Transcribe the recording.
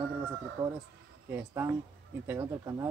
Nombre de los suscriptores que están integrando el canal.